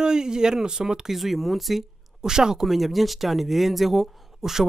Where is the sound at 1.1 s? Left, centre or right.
Centre.